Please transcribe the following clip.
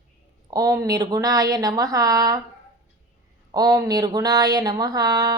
ॐ निर्गुणाय नमः. ॐ निर्गुणाय नमः.